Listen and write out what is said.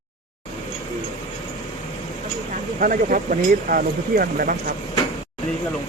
ท่านนายกครับวันนี้ลงพื้นที่มาทำอะไรบ้างครับ นี่ก็ลง